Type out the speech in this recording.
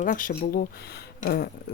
Легше було.